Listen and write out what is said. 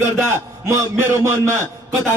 गर्दा म मेरो मनमा कता।